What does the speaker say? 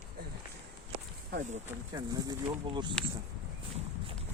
Evet. Haydi bakalım, kendine bir yol bulursun sen.